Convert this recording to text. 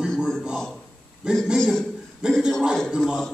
We worried about, maybe they're right,